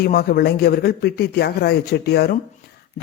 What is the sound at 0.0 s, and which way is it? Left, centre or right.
A man's voice, left.